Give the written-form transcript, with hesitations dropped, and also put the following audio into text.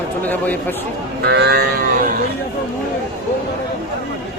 চলে যাবো এই পাশে।